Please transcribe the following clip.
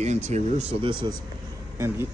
Interior. So this is an